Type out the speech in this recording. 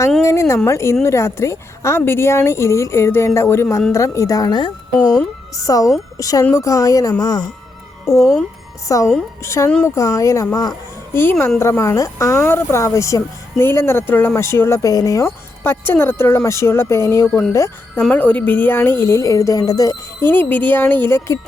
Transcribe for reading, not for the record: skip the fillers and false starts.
അങ്ങനെ നമ്മൾ ഇന്നു രാത്രി ആ ബിരിയാണി ഇലയിൽ എഴുതേണ്ട ഒരു മന്ത്രം ഇതാണ്. ഓം സൗം ഷൺമുഖായ നമ. ഓം സൗം ഷൺമുഖായ നമ. ഈ മന്ത്രമാണ് 6 പ്രാവശ്യം നീല നിറത്തിലുള്ള മഷിയുള്ള പേനയോ പച്ച നിറത്തിലുള്ള മഷിയുള്ള പേനയോ കൊണ്ട് നമ്മൾ ഒരു ബിരിയാണി ഇലയിൽ എഴുതേണ്ടത്. ഇനി ബിരിയാണി ഇല.